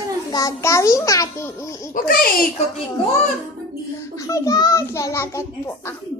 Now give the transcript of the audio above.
Gagawin natin iikot. Huwag kayo ikot-ikot. Hi guys! Lalakad po ako.